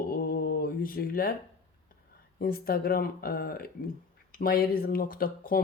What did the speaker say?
Yüzüklər Instagram mayerizm.com.